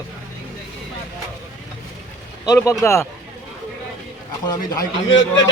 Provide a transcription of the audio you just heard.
ও রূপকদা। এখন আমি ঢাই।